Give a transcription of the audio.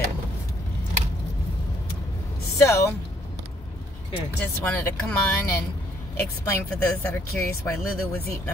So, just wanted to come on and explain for those that are curious why Lulu was eating a